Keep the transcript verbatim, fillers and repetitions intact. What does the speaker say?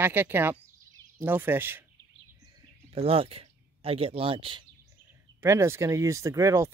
Back at camp, no fish. But look, I get lunch. Brenda's gonna use the griddle.